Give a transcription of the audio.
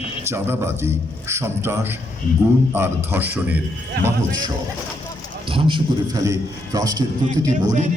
চাঁদাবাজি, সন্ত্রাস, গুম আর ধর্ষণের মহোৎসব ধ্বংস করে ফেলে রাষ্ট্রের প্রতিটি মৌলিক।